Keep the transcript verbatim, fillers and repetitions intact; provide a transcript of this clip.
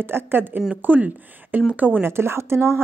نتأكد إن كل المكونات اللي حطيناها.